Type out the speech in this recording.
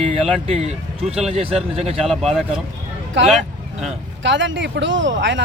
ఎలాంటి సూచనలు చేశారు, నిజంగా చాలా బాధాకరం. కాదండి, ఇప్పుడు ఆయన.